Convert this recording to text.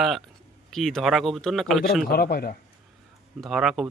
কি ধরা কবুতর না কালেকশন? ধরা পায়রা। ধরা কবুতর।